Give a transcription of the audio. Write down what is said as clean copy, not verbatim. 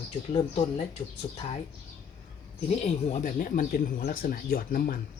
จุดเริ่มต้นและจุดสุดท้าย ทีนี้ไอหัวแบบนี้มันเป็นหัวลักษณะหยอดน้ำมัน